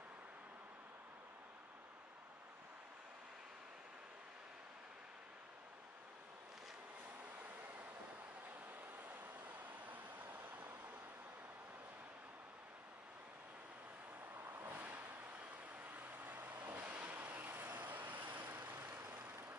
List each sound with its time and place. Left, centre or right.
9.8 s vehicle: right
14.4 s vehicle: right
15.7 s vehicle: right